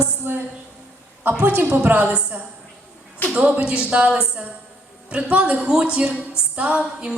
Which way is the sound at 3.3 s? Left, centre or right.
Right.